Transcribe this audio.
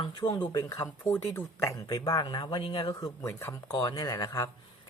างช่วงดูเป็นคำพูดที่ดูแต่งไปบ้างนะ ว่าง่ายๆก็คือเหมือนคำกรนี่แหละนะครับ